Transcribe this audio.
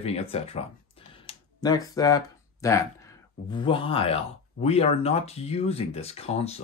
Etc. Next step, then, while we are not using this console,